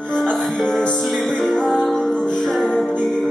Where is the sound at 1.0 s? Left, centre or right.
Centre.